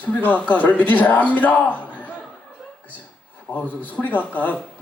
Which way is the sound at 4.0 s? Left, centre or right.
Left.